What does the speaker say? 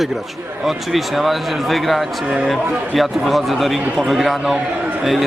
Wygrać. Oczywiście, najważniejsze jest wygrać. Ja tu wychodzę do ringu po wygraną.